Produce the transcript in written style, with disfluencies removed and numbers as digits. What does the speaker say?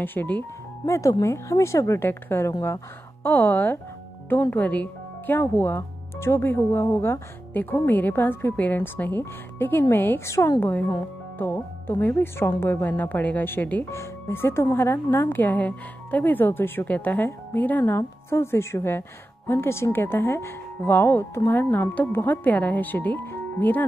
Shady, मैं तुम्हें हमेशा प्रोटेक्ट करूँगा और don't worry, क्या हुआ जो भी हुआ होगा। देखो मेरे पास भी पेरेंट्स नहीं, लेकिन मैं एक स्ट्रॉन्ग बॉय हूँ, तो तुम्हें भी स्ट्रॉन्ग बॉय बनना पड़ेगा शेडी। वैसे तुम्हारा नाम क्या है? तभी जोजिशु कहता है, मेरा नाम जोजिशु है। हुन कशिंग कहता है, वाओ तुम्हारा नाम तो बहुत प्यारा है शेडी, मेरा